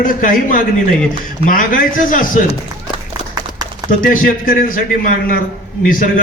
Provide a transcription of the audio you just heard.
काही मागणी नाहीये. मागायचंच असेल तर त्या शेतकऱ्यांसाठी मागणार, निसर्ग.